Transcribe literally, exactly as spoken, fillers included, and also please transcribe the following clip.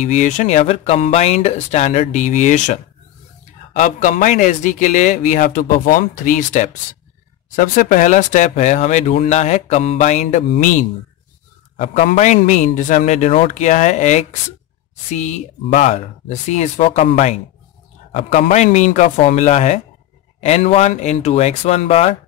Deviation या फिर combined standard deviation. अब combined S D के लिए we have to perform three steps. सबसे पहला स्टेप है, हमें ढूंढना है कंबाइंड मीन। अब कंबाइंड मीन जिसे हमने डिनोट किया है X C bar, the C is for combined. अब कंबाइंड मीन का फॉर्मूला है N one into X one bar.